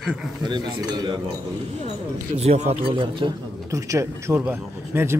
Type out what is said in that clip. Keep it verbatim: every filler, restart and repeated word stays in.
Ziyofat bo'lyapti. Turkcha sho'rva. Mercimek.